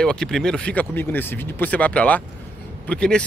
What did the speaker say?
Eu aqui primeiro, fica comigo nesse vídeo, depois você vai pra lá, porque nesse